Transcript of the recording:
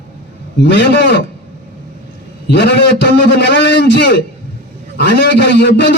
మేము 29 నెలల నుంచి అనేక ఇబ్బందులు.